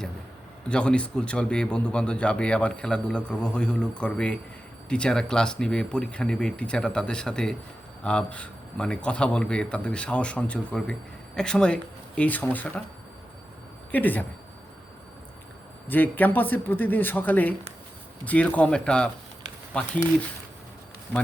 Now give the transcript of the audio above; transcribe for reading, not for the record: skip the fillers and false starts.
যাবে। যখন স্কুল চলবে, বন্ধুবান্ধব যাবে, আবার খেলাধুলা করবে, হই হুল্লোড় করবে, টিচাররা ক্লাস নেবে, পরীক্ষা নেবে, টিচাররা তাদের সাথে মানে কথা বলবে, তাদেরকে সাহস সঞ্চার করবে। একসময় এই সমস্যাটা কেটে যাবে। যে ক্যাম্পাসে প্রতিদিন সকালে যেরকম একটা পাখির।